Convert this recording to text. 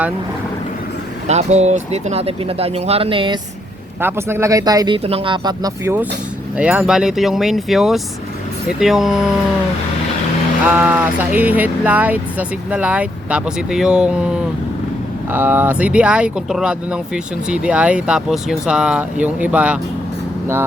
Tapos dito natin pinadaan yung harness. Tapos naglagay tayo dito ng apat na fuse. Ayan, bali ito yung main fuse. Ito yung sa E-headlight, sa signal light. Tapos ito yung CDI, kontrolado ng fusion CDI. Tapos yung sa yung iba na.